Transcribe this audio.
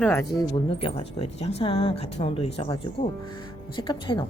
아직 못 느껴가지고 애들이 항상 같은 온도에 있어가지고 색감 차이는.